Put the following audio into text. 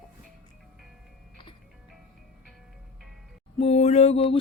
뭐라고 하고.